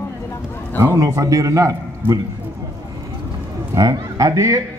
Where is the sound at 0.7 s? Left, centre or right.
Right.